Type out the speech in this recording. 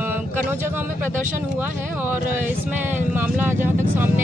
कनौजा गांव में प्रदर्शन हुआ है और इसमें मामला जहां तक सामने।